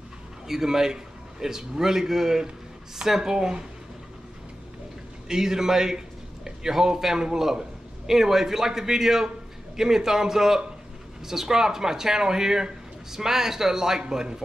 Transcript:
You can make. It's really good, simple, easy to make. Your whole family will love it. Anyway, if you like the video, give me a thumbs up, subscribe to my channel here, smash that like button for